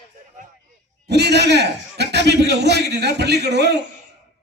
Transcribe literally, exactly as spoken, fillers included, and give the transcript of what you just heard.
புதிதாக கட்டமைப்புகளை உருவாக்கிட்டீங்கன்னா பள்ளிக்கூடம்.